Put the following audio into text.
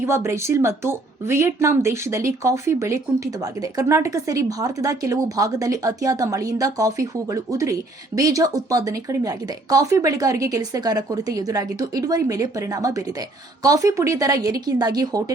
Brazil ಮತ್ತು Vietnam ದೇಶದಲ್ಲಿ coffee ಬೆಳೆ ಕುಂಠಿತವಾಗಿದೆ. ಕರ್ನಾಟಕ ಸೇರಿ ಭಾರತದ ಕೆಲವು ಭಾಗದಲ್ಲಿ ಅತಿಯಾದ ಮಳೆಯಿಂದ ಕಾಫಿ ಹೂಗಳು ಉದುರಿ ಬೀಜ ಉತ್ಪಾದನೆ ಕಡಿಮೆಯಾಗಿದೆ. ಕಾಫಿ ಬೆಳೆಗಾರರಿಗೆ ಕೆಲಸಗಾರರ ಕೊರತೆ ಎದುರಾಗಿದ್ದು, ಇಳುವರಿ ಮೇಲೆ ಪರಿಣಾಮ ಬೀರಿದೆ. ಕಾಫಿ ಪುಡಿ ದರ ಏರಿಕೆಯಿಂದಾಗಿ ಹೋಟೆಲ್.